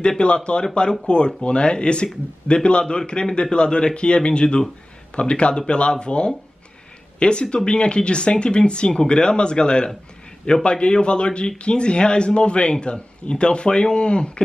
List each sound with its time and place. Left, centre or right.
0.2 s speech: left